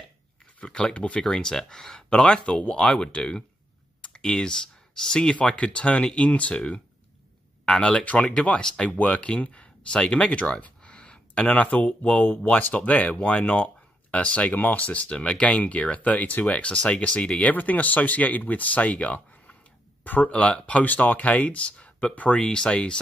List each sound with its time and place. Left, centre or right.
0.7 s speech: left
1.2 s speech: centre
2.0 s speech: left
8.0 s speech: left
8.5 s speech: left
8.8 s speech: left
11.4 s speech: left
14.5 s speech: left
14.8 s speech: left
17.5 s speech: left
20.0 s speech: left
20.2 s speech: left
20.8 s speech: left
22.4 s speech: left